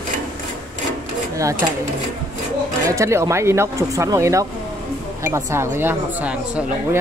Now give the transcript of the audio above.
Đây là chạy. Đấy, chất liệu máy inox, trục xoắn bằng inox. Hai mặt sàng thôi nhá, mặt sàng sợi lỗ nhá.